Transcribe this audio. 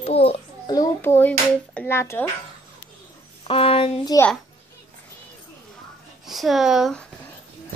A little boy with a ladder, and yeah. So.